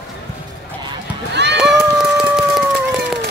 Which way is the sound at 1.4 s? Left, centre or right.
Right.